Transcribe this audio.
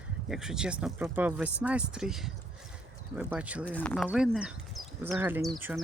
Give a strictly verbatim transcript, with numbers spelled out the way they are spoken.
Якщо чесно, пропав весь настрій. Ви бачили новини. Взагалі нічого не.